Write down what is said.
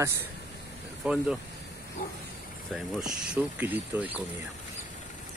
Al fondo traemos su kilito de comida.